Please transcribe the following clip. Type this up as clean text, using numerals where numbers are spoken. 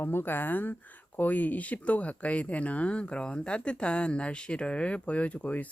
넘어간 거의 20도 가까이 되는 그런 따뜻한 날씨를 보여주고.